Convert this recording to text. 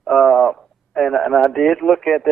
And I did look at